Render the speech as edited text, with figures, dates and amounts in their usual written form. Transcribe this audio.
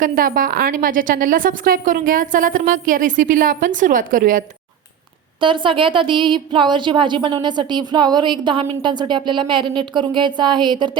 दाबा आणि माझ्या चॅनलला सबस्क्राईब करून घ्या. चला तर मग या रेसिपीला आपण सुरुवात करूयात. तर सगळ्यात आधी ही फ्लॉवरची भाजी बनवण्यासाठी फ्लॉवर एक 10 मिनिटांसाठी आपल्याला मॅरिनेट करून घ्यायचा आहे. तर.